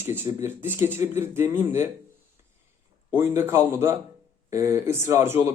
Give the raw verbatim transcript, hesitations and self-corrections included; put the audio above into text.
Geçirebilir. Diş geçirebilir demeyeyim de oyunda kalmada e, ısrarcı olabilir.